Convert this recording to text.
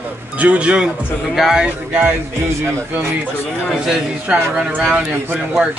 Juju, the guys, Juju, you feel me? He says he's trying to run around and put in work.